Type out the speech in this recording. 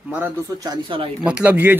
हमारा 240 वाला आइटम। मतलब ये।